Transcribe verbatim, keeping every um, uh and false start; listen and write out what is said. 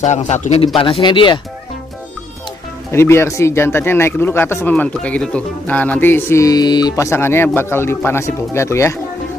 Sang satunya dipanasin ya dia. Jadi biar si jantannya naik dulu ke atas teman-teman tuh, kayak gitu tuh. Nah nanti si pasangannya bakal dipanasin tuh, lihat tuh ya.